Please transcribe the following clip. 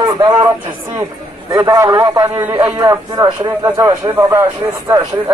ضرورة تجسيد الإضراب الوطني لأيام 22 23 24 26.